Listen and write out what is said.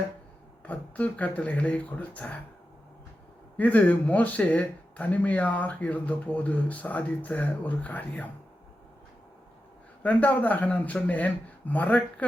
10 கட்டளைகளை கொடுத்தார். இது மோசே தனிமையாக இருந்தபோது சாதித்த ஒரு காரியம். ரெண்டாவதாக நான் சொன்னேன், மறக்க.